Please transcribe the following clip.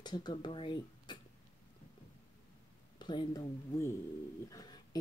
Took a break playing the Wii.